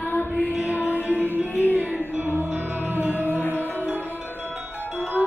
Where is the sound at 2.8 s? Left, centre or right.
Right.